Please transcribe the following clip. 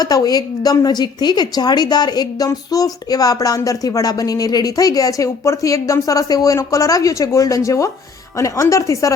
બતાવું એકદમ નજીકથી કે જાળીદાર, એકદમ સોફ્ટ એવા આપણા અંદરથી વડા બનીને રેડી થઈ ગયા છે. ઉપરથી એકદમ સરસ એવો એનો કલર આવ્યો છે ગોલ્ડન જેવો અને અંદરથી સરસ.